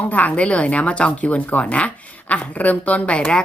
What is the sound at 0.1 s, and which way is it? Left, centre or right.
A woman's voice, left.